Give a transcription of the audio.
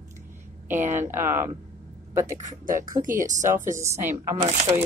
And but the cookie itself is the same. I'm going to show you.